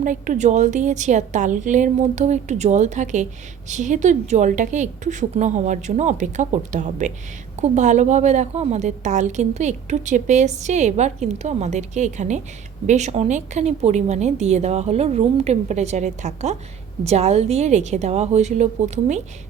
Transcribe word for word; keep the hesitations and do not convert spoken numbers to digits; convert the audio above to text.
আমরা একটু জল দিয়েছি আর তালের মধ্যেও একটু জল থাকে, সেহেতু জলটাকে একটু শুকনো হওয়ার জন্য অপেক্ষা করতে হবে। খুব ভালোভাবে দেখো আমাদের তাল কিন্তু একটু চেপে এসছে। এবার কিন্তু আমাদেরকে এখানে বেশ অনেকখানি পরিমাণে দিয়ে দেওয়া হলো রুম টেম্পারেচারে থাকা জাল দিয়ে রেখে দেওয়া হয়েছিল প্রথমেই।